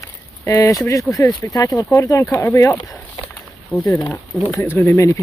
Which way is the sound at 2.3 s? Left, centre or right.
Left.